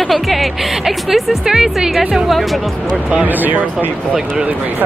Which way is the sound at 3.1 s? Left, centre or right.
Right.